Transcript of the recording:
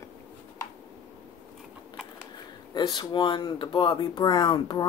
This one, the Bobbi Brown.